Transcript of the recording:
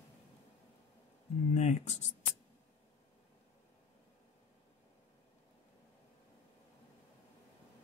Next.